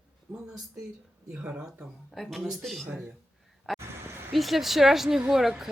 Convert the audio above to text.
Монастырь и гора там. Монастырь в горе. Після вчорашніх горок.